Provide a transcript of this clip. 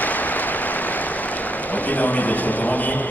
隠岐の海関とともに。